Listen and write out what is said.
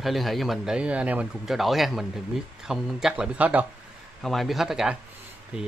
Hãy liên hệ với mình để anh em mình cùng trao đổi ha. Mình thì biết không chắc là biết hết đâu, không ai biết hết tất cả. Thì.